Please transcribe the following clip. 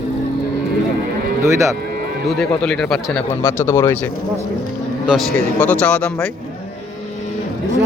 দুই দাঁত। দুধে কত লিটার পাচ্ছেন এখন? বাচ্চা তো বড় হয়েছে। 10 কেজি। কত চাওয়া দাম ভাই?